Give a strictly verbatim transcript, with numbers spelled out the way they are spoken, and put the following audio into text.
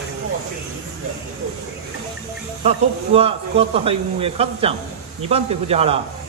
さあトップはスクワットハイ運営カズちゃん、にばん手藤原。